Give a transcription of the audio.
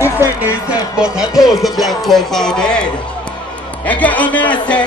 Defend yourself, but 1,000 black over on the head. You get what I say?